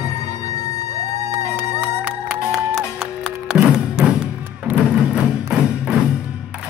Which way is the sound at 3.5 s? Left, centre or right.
Centre.